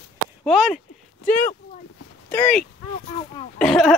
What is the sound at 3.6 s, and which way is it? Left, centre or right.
Speech, centre.